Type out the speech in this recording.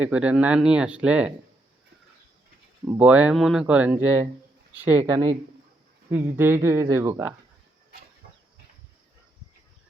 করে না নিয়ে আসলে বয়ে মনে করেন যে সে এখানেই ডেট হয়ে যাইব গা।